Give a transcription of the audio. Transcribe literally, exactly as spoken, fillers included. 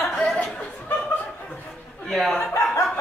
Yeah.